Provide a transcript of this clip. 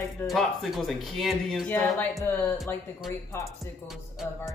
Popsicles and candy and stuff. Like the great popsicles of our